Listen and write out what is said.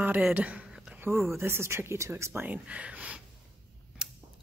Ooh, this is tricky to explain.